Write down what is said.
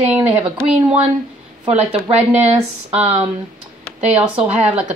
They have a green one for like the redness. They also have like a